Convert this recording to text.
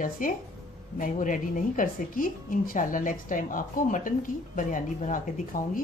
से मैं वो रेडी नहीं कर सकी। इंशाल्लाह नेक्स्ट टाइम आपको मटन की बिरयानी बना के दिखाऊंगी।